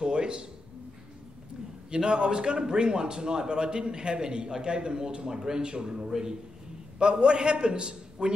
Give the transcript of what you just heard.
Toys. You know, I was going to bring one tonight, but I didn't have any. I gave them all to my grandchildren already. But what happens when